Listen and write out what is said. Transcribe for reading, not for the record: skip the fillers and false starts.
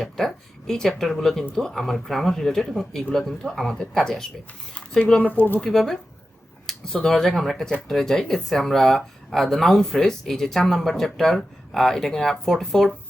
Chapter, এই চ্যাপ্টারগুলো কিন্তু আমার গ্রামার রিলেটেড এবং এইগুলো কিন্তু আমাদের কাজে আসবে। সো এগুলো আমরা পড়বো কীভাবে? সো ধরা যাক আমরা একটা চ্যাপ্টারে যাই। Let's say আমরা the noun phrase, এই যে 4 নাম্বার চ্যাপ্টার, এটাকে 44।